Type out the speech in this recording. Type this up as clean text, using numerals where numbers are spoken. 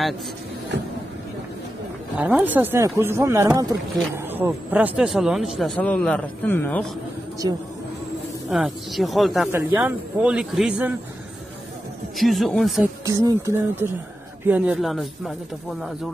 Normal состояние, kuzov ham normal turibdi. Xo'p, простой salon, ichlar salonlari tiniq. Чехол taqilgan, полик резин, 318 ming kilometr. Pionerlarni magnitofonlarni zo'r.